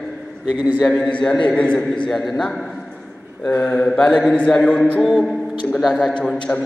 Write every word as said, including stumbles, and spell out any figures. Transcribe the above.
የግንዛቤ ጊዜ አለ፣ የገንዘብ ጊዜ አለ እና ባለግንዛቤዎቹ ጭንቅላታቸውን ጨም